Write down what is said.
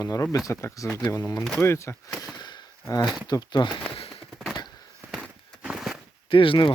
Воно робиться, так завжди воно монтується. Тобто ти ж не.